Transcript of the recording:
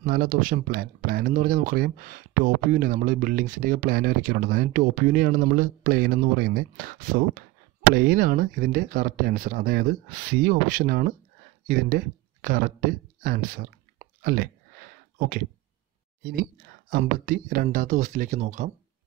നാലാമത്തെ option plan. Plan എന്ന് പറഞ്ഞാൽ നമുക്കറിയാം ടോപ്പ് വ്യൂവിനെ നമ്മൾ ബിൽഡിങ്സിന്റെയൊക്കെ പ്ലാൻ വരയ്ക്കാറുണ്ട്. അതായത് ടോപ്പ് വ്യൂവിനെയാണ് നമ്മൾ പ്ലെയിൻ എന്ന് പറയുന്നത്. സോ പ്ലെയിനാണ് ഇതിന്റെ കറക്റ്റ് ആൻസർ. അതായത് സി ഓപ്ഷനാണ് ഇതിന്റെ കറക്റ്റ് ആൻസർ അല്ലേ? ഓക്കെ, ഇനി 52-ാമത്തെ ക്വസ്റ്റ്യനിലേക്ക് നോക്കാം.